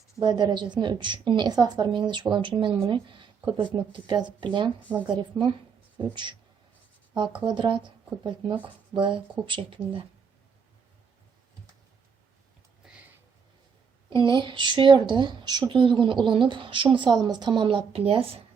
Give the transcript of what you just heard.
B derejesinde 3. Indi esaslar meňzeş bolan üçin men muny köpeltmek diýip ýazyp bilýän. Logaritma 3 a kwadrat köpeltmek b kub şeklinde. Indi şu ýerde şu düzgüni ulanyp şu mysalymyzy tamamlap bilýäs.